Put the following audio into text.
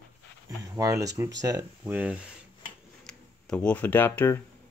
Wireless Groupset with the Wolf adapter.